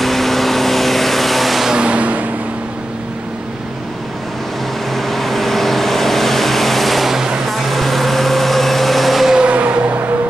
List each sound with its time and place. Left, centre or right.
0.0 s vehicle: centre
1.7 s vehicle: right
4.9 s vehicle: centre
9.5 s vehicle: right